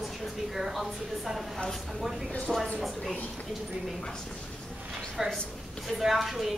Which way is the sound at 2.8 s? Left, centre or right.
Centre.